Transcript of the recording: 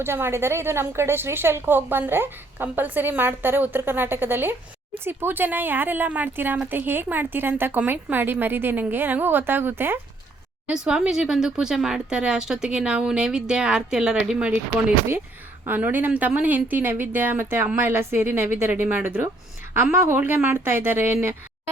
ಪೂಜೆ ಮಾಡಿದ್ದಾರೆ. ಇದು ನಮ್ಮ ಕಡೆ ಶ್ರೀಶೈಲಕ್ಕೆ ಹೋಗಿ ಬಂದರೆ ಕಂಪಲ್ಸರಿ ಮಾಡ್ತಾರೆ ಉತ್ತರ ಕರ್ನಾಟಕದಲ್ಲಿ. ಈ ಪೂಜೆನ ಯಾರೆಲ್ಲ ಮಾಡ್ತೀರಾ ಮತ್ತು ಹೇಗೆ ಮಾಡ್ತೀರಾ ಅಂತ ಕಮೆಂಟ್ ಮಾಡಿ ಮರಿದೆ, ನನಗೂ ಗೊತ್ತಾಗುತ್ತೆ. ಸ್ವಾಮೀಜಿ ಬಂದು ಪೂಜೆ ಮಾಡ್ತಾರೆ. ಅಷ್ಟೊತ್ತಿಗೆ ನಾವು ನೈವೇದ್ಯ, ಆರತಿ ಎಲ್ಲ ರೆಡಿ ಮಾಡಿ ಇಟ್ಕೊಂಡಿದ್ವಿ. ನೋಡಿ, ನಮ್ಮ ತಮ್ಮನ ಹೆಂಡತಿ ನೈವೇದ್ಯ ಮತ್ತು ಅಮ್ಮ ಎಲ್ಲ ಸೇರಿ ನೈವೇದ್ಯ ರೆಡಿ ಮಾಡಿದ್ರು. ಅಮ್ಮ ಹೋಳಿಗೆ ಮಾಡ್ತಾ ಇದ್ದಾರೆ.